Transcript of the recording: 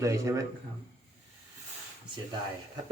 เลยใช่ไหม ครับ เสียดายถ้า